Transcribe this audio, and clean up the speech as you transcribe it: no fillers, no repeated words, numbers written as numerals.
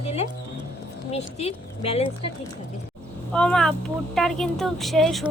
দিলে মিষ্টির ব্যালেন্সটা ঠিক থাকে। ও মা, পুরটার কিন্তু সেই।